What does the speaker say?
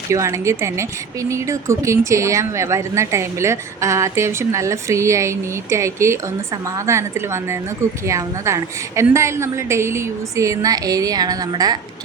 വെക്കുവാണെങ്കിൽ തന്നെ പിന്നീട് കുക്കിംഗ് ചെയ്യാൻ വരുന്ന ടൈമിൽ അത്യാവശ്യം നല്ല ഫ്രീ ആയി നീറ്റാക്കി ഒന്ന് സമാധാനത്തിൽ വന്ന് കുക്ക് ചെയ്യാവുന്നതാണ്. എന്തായാലും നമ്മൾ ഡെയിലി യൂസ് ചെയ്യുന്ന ഏരിയയാണ് നമ്മുടെ.